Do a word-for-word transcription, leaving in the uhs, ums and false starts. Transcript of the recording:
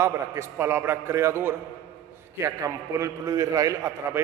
Que es palabra creadora, que acampó en el pueblo de Israel a través